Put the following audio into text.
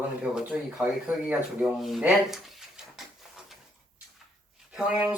이번에 배워봤죠? 이 각의 크기가 적용된 평행.